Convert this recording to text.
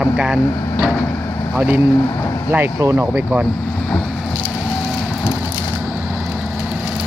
ทำการ เอาดินไล่โคลนออกไปก่อน